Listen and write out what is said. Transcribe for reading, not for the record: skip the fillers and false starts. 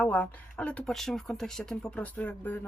Ale tu patrzymy w kontekście tym po prostu jakby.